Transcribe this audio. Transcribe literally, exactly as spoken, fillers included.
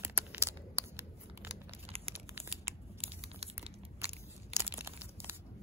(no speech)